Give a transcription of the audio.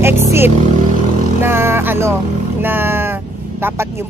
Exit na ano, na dapat yung